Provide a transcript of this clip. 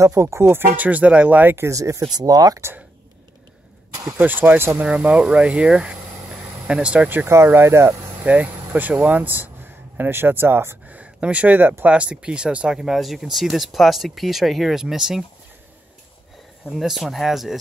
A couple cool features that I like is if it's locked, you push twice on the remote right here and it starts your car right up. Okay, push it once and it shuts off. Let me show you that plastic piece I was talking about. As you can see, this plastic piece right here is missing, and this one has it.